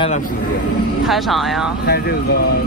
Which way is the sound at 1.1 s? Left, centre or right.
Centre.